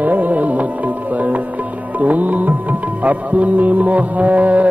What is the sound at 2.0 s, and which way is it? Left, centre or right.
Music, right.